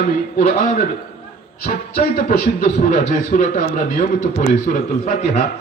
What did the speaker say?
আমি কোরআনের সবচাইতে প্রসিদ্ধ সূরা, যে সূরাটা আমরা নিয়মিত পড়ি, সূরাতুল ফাতিহা।